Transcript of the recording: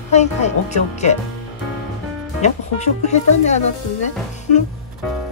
はいはい、オッケーオッケー。やっぱ捕食下手ね、あなたね。